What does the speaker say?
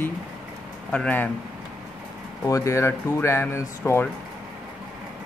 A RAM. Over there are two RAM installed.